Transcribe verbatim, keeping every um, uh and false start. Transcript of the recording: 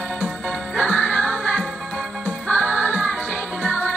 Come on over. Whole lot of shaking going.